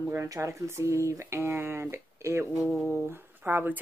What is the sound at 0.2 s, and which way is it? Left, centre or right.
A woman's voice, right.